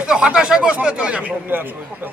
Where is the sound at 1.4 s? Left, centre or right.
Right.